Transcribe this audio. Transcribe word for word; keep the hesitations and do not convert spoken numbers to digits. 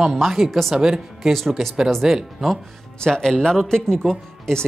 Mágica saber qué es lo que esperas de él, ¿no? O sea, el lado técnico es